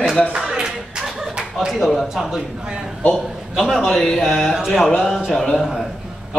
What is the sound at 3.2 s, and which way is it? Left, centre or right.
Speech, centre.